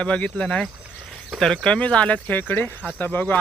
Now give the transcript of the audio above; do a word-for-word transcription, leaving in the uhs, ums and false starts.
बघितलं नाही, तर कमी झाल्यात खेकडे. आता बघू.